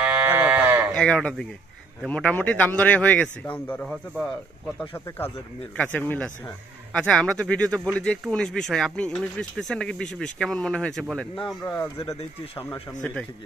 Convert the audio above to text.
11টার দিকে। তো মোটামুটি দাম দরে হয়ে গেছে। দাম দর হচ্ছে বা কথার সাথে কাজের মিল। কাছে মিল আছে। আচ্ছা, আমরা তো ভিডিওতে বলি যে একটু 19-20 হয়, আপনি 19-20 পেয়েছেন নাকি 20-20, কেমন মনে হয়েছে বলেন? না, আমরা যেটা দেখছি সামনাসামনি সেটাই। ঠিকই।